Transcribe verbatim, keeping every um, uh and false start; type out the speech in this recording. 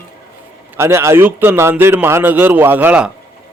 आणि आयुक्त नांदेड महानगर वाघाळा.